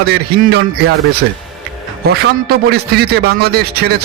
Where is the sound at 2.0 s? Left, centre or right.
Right.